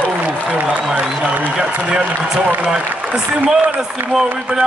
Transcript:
All feel that way, you know, we get to the end of the tour and we're like, let's do more, let's do more. We've been